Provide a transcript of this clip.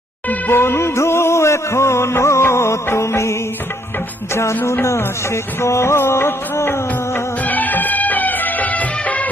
বন্ধু এখনো তুমি জানো না সে কথা।